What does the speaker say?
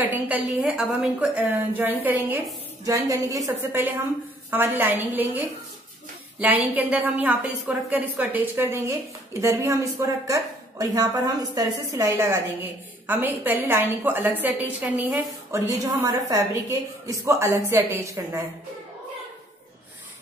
Cutting कर ली है। अब हम इनको ज्वाइन करेंगे। ज्वाइन करने के लिए सबसे पहले हम हमारी लाइनिंग लेंगे। लाइनिंग के अंदर हम यहाँ पे इसको रखकर इसको अटैच कर देंगे। इधर भी हम इसको रखकर और यहाँ पर हम इस तरह से सिलाई लगा देंगे। हमें पहले लाइनिंग को अलग से अटैच करनी है और ये जो हमारा फैब्रिक है इसको अलग से अटैच करना है।